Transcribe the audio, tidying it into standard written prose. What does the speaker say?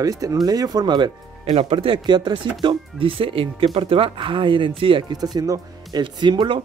¿Viste? No le dio forma. A ver, en la parte de aquí atrásito dice en qué parte va. Ah, miren, sí, aquí está haciendo el símbolo.